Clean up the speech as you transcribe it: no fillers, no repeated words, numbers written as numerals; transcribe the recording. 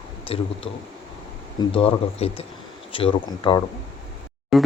తిరుగుతూ ద్వారకకైతే చేరుకుంటాడు.